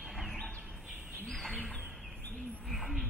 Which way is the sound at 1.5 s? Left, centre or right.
Centre.